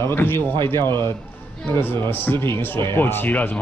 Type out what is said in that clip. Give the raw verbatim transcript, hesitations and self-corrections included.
什么东西坏掉了，那个什么食品水啊，过期了什么。